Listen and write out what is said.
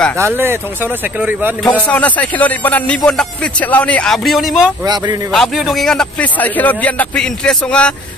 Da·alde Tongsaona cycle-o re·baa. Tongsaona cycle-o re·bana nibo dakpile chel·aoni a·brioni mo? Oe, a·brioni ba. A·brio dongenga dakpile cycle-o bian dakpile interest ong·a.